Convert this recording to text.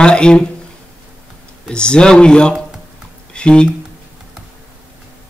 قائم الزاوية في.